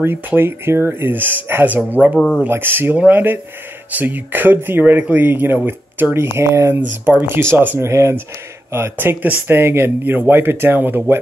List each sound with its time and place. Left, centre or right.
0.0 s speech: right
2.1 s speech: centre
2.4 s speech: right
7.9 s speech: right